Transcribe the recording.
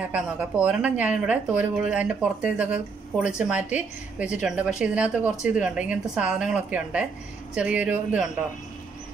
ആക്കാൻ നോക്കാം. അപ്പോൾ ഒരെണ്ണം ഞാനിവിടെ തോല് അതിന്റെ പുറത്തെ ഇതൊക്കെ പൊളിച്ച് മാറ്റി വെച്ചിട്ടുണ്ട്. പക്ഷേ ഇതിനകത്ത് കുറച്ച് ഇത് കണ്ടോ, ഇങ്ങനത്തെ സാധനങ്ങളൊക്കെ ഉണ്ട്. ചെറിയൊരു ഇത് കണ്ടോ.